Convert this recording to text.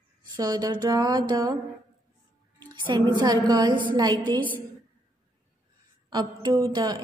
So draw the semicircles like this up to the